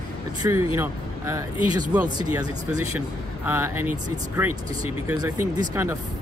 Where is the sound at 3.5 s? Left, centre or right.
Centre.